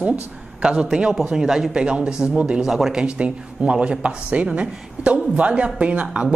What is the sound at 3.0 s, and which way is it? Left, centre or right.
A woman's voice, right.